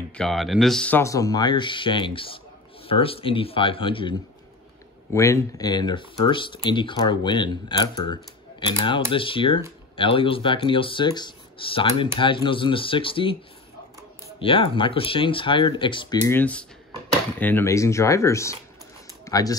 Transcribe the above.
God. And this is also Meyer Shank's first Indy 500 win and their first IndyCar win ever. And now this year, Elio's back in the 06, Simon Pagenaud's in the 60. Yeah, Michael Shanks hired experienced and amazing drivers. I just